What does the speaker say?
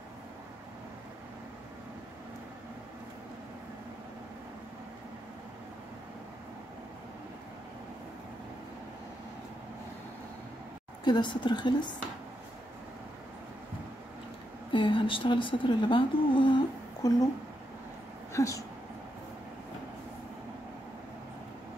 كده السطر خلص. هنشتغل السطر اللي بعده وكله حشو.